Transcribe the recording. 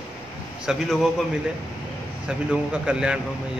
सभी लोगों को मिले, सभी लोगों का कल्याण हो, मैं।